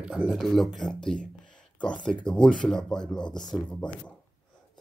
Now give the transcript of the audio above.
A little look at the Gothic, the Wulfila Bible or the Silver Bible.